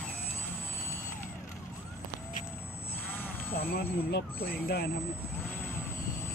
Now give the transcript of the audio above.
สามารถหมุนรอบตัวเองได้นะครับ